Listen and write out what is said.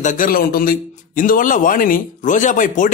దగ్గరలో ఉంటుంది. ఇందువల్ల వాణిని రోజాపై పోటీ.